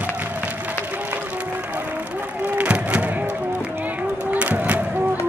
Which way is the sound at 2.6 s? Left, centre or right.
Centre.